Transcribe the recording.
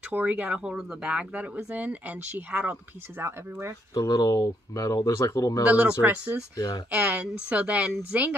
Tori got a hold of the bag that it was in, and she had all the pieces out everywhere. The little metal, there's like little metal the little inserts. Presses. Yeah. And so then Zane